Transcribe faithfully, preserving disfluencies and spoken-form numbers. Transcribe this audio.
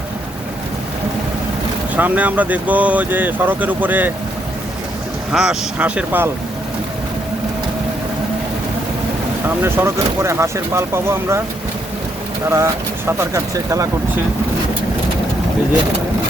সামনে আমরা দেখব যে সড়কের উপরে হাঁস, হাঁসের পাল। সামনে সড়কের উপরে হাঁসের পাল পাবো আমরা। তারা সাঁতার কাটছে, খেলা করছে। এই যে।